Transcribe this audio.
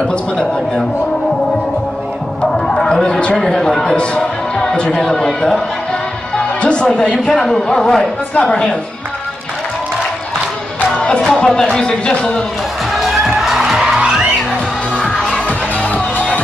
Let's put that leg down. I make you turn your head like this. Put your hand up like that. Just like that. You cannot move. All right. Let's clap our hands. Let's pump up that music just a little bit.